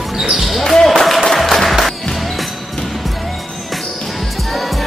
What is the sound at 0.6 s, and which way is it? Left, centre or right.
Basketball bounce, centre.